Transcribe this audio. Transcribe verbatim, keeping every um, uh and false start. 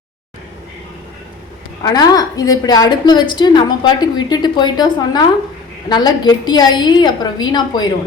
ஆனால் இதை இப்படி அடுப்பில் வச்சுட்டு நம்ம பாட்டுக்கு விட்டுட்டு போயிட்டோம் சொன்னால் நல்லா கெட்டியாகி அப்புறம் வீணாக போயிடும்.